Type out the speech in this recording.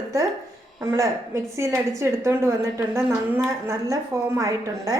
നമ്മൾ മിക്സിയിൽ അടിച്ചെടുത്തുകൊണ്ട് വന്നിട്ടുണ്ട്. നല്ല ഫോമായിട്ടുണ്ട്.